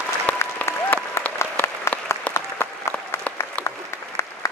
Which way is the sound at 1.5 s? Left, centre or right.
Left.